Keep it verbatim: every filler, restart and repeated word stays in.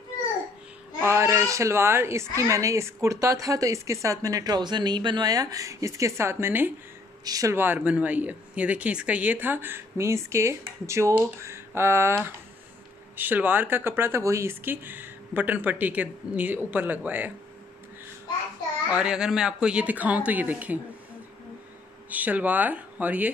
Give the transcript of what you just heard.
और शलवार इसकी मैंने, इस कुर्ता था तो इसके साथ मैंने ट्राउज़र नहीं बनवाया, इसके साथ मैंने शलवार बनवाई है। ये देखिए इसका ये था, मीन्स के जो आ, शलवार का कपड़ा था वही इसकी बटन पट्टी के ऊपर लगवाया। और अगर मैं आपको ये दिखाऊं तो ये देखें शलवार और ये।